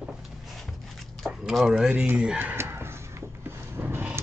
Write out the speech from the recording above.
Alrighty.